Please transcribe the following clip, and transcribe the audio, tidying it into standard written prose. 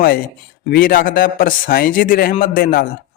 آئے۔ ویر آکھدا، پر سائیں جی دی رحمت دے نال۔